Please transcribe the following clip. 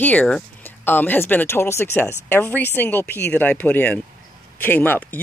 Here has been a total success. Every single pea that I put in came up.